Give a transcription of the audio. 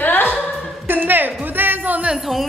근데 무대에서는 정말.